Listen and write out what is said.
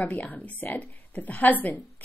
Rabbi Ami said that the husband